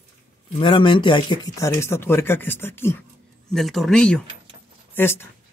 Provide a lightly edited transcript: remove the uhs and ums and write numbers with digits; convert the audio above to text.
Primeramente hay que quitar esta tuerca que está aquí, del tornillo, esta.